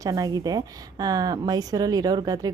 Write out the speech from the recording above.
ಚೆನ್ನಾಗಿದೆ. ಮೈಸೂರಲ್ಲಿ ಇರೋರ್ಗಾದರೆ.